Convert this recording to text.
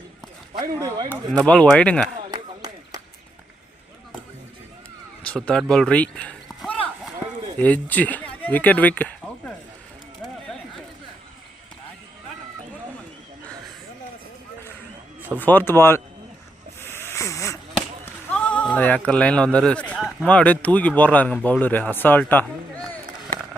இந்த பால் ஒய்டுங்க. So third ball edge, wicket wicket. So fourth ball நல்லா acre லைனில் வந்தார். சும்மா அப்படியே தூக்கி போடுறாருங்க பவுலரு அசால்ட்டாக.